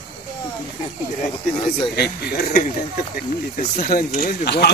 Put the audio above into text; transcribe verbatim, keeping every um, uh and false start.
असं आहे का?